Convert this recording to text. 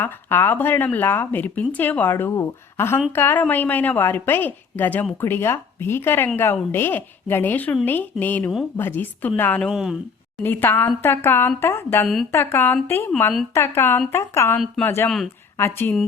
ఆభరణంలా మెరిపించేవాడు. అహంకారమయమైన వారిపై గజముఖుడిగా భీకరంగా ఉండే గణేశుణ్ణి నేను భజిస్తున్నాను. నితాంతకాంత దంతకాంతి మంతకాంత కాంత్మజం.